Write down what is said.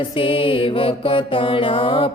સેવક તણા.